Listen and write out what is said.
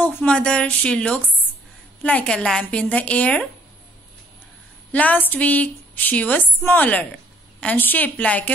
Oh, mother, she looks like a lamp in the air. Last week she was smaller and shaped like a